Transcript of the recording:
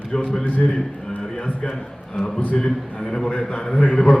ജോസ് പെല്ലിശ്ശേരി, റിയാസ് ഖാൻ, ബുസലിൻ, അങ്ങനെ കുറെ താരനിരകൾ.